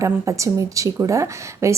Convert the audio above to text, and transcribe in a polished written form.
పచ్చిమిర్చి కూడా.